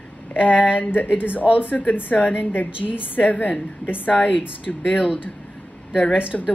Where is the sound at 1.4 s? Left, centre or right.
Right.